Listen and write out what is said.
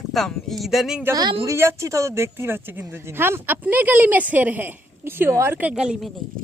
ইদানিং যত দূরে যাচ্ছি তত দেখতেই পাচ্ছি কিন্তু জিনিস। हम अपने गली में शेर है, किसी और के गली में नहीं।